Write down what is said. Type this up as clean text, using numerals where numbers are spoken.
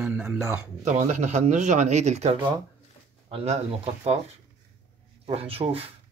أملاح. طبعا نحن حنرجع نعيد الكرة على الماء المقطر، رح نشوف.